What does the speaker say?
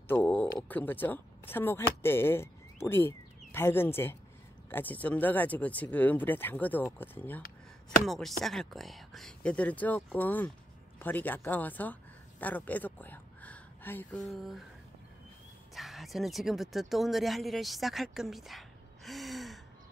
또 그 뭐죠? 삽목할 때 뿌리 밝은제까지 좀 넣어가지고 지금 물에 담궈 두었거든요. 삽목을 시작할 거예요. 얘들은 조금 버리기 아까워서 따로 빼뒀고요. 아이고, 자, 저는 지금부터 또 오늘의 할 일을 시작할 겁니다.